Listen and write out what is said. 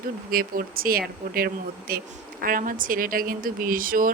ঢুকে পড়ছি এয়ারপোর্টের মধ্যে। আর আমার ছেলেটা কিন্তু ভীষণ।